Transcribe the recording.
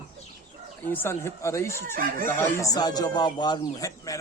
İnsan hep arayış içinde. Daha iyisi acaba var mı? Hep merak.